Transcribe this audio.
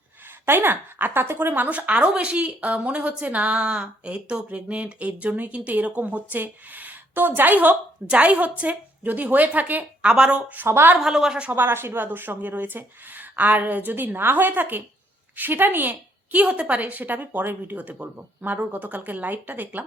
তাই না? আর তাতে করে মানুষ আরও বেশি মনে হচ্ছে না এই তো প্রেগনেন্ট, এর জন্যই কিন্তু এরকম হচ্ছে। তো যাই হোক, যাই হচ্ছে, যদি হয়ে থাকে আবারও সবার ভালোবাসা, সবার আশীর্বাদ ওর সঙ্গে রয়েছে। আর যদি না হয়ে থাকে সেটা নিয়ে কি হতে পারে সেটা আমি পরের ভিডিওতে বলবো। মারুর গতকালকে লাইভটা দেখলাম।